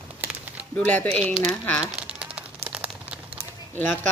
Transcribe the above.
ดูแลตัวเองนะคะ แล้วก็